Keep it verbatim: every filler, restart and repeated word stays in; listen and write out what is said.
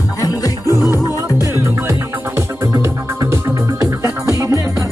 And they grew up in a way that we'd never.